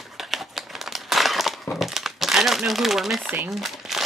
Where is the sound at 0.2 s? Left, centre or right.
Centre.